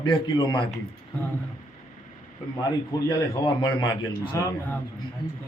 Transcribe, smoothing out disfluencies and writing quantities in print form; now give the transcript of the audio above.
2 kilo માગ્યું, પણ મારી ખોડિયાલે 1.25 મણ માગેલું છે.